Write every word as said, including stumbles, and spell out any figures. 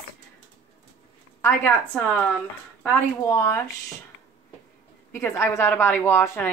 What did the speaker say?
I got some body wash because I was out of body wash and I